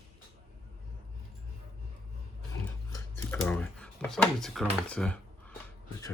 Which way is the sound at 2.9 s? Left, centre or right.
Centre.